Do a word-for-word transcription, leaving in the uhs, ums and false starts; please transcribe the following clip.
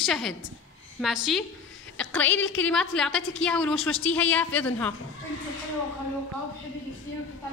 شهد، ماشي؟ اقرأي لي الكلمات اللي اعطيتك إياها واللي وشوشتيها إياها في اذنها. انت حلوة وخلوقة وبحبك كثير.